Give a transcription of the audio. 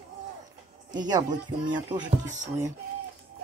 И яблоки у меня тоже кислые.